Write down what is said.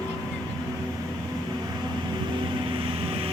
(no speech)